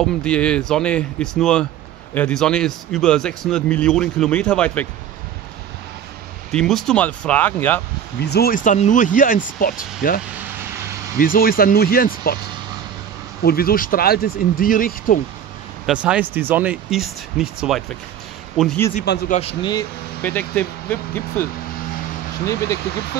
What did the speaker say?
Die Sonne ist über 600 Millionen Kilometer weit weg. Die musst du mal fragen, ja, wieso ist dann nur hier ein Spot, ja? Wieso ist dann nur hier ein Spot? Und wieso strahlt es in die Richtung? Das heißt, die Sonne ist nicht so weit weg. Und hier sieht man sogar schneebedeckte Gipfel. Schneebedeckte Gipfel.